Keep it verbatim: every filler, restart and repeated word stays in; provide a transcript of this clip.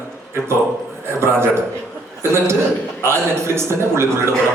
ഇപ്പോ എബ്രഹാം ചേട്ടൻ. എന്നിട്ട് ആ നെറ്റ്ഫ്ലിക്സ് തന്നെ പുള്ളി പുള്ളിയുടെ പടം.